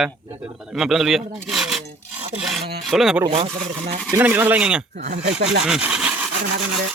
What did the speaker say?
அம்மா, அப்படிதான் சொல்லுவீங்க. சொல்லுங்க, போட்டு கொடுப்போம். சின்ன தம்பி சொல்லாதீங்க. ம்.